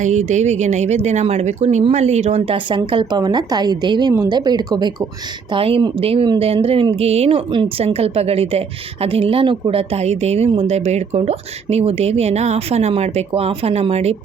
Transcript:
ತಾಯಿ ದೇವಿಗೆ ನೈವೇದ್ಯನ ಮಾಡಬೇಕು. ನಿಮ್ಮಲ್ಲಿ ಇರುವಂಥ ಸಂಕಲ್ಪವನ್ನು ತಾಯಿ ದೇವಿ ಮುಂದೆ ಬೇಡ್ಕೋಬೇಕು. ತಾಯಿ ದೇವಿ ಮುಂದೆ ಅಂದರೆ ನಿಮಗೆ ಏನು ಸಂಕಲ್ಪಗಳಿದೆ ಅದೆಲ್ಲನೂ ಕೂಡ ತಾಯಿ ದೇವಿ ಮುಂದೆ ಬೇಡಿಕೊಂಡು ನೀವು ದೇವಿಯನ್ನು ಆಹ್ವಾನ ಮಾಡಬೇಕು. ಆಹ್ವಾನ ಮಾಡಿ.